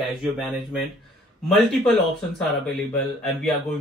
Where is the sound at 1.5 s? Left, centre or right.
Centre.